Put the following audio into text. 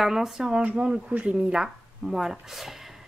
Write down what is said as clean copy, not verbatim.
Un ancien rangement, du coup je l'ai mis là. Voilà.